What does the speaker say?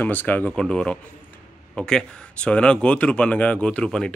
கஸ்டமர்ஸ்க்காக கொண்டு வரோம். Okay, so அதனால் கோத்ரூ பண்ணுங்கள். கோத்ரூ பண்ணிவிட்டு.